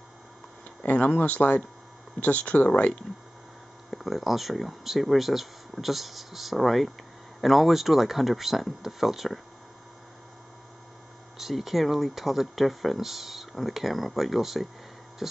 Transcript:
And I'm going to slide just to the right. I'll show you. See where it says just right? And always do like 100% the filter. See, you can't really tell the difference on the camera, but you'll see. Just